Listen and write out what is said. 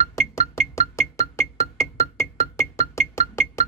(no speech)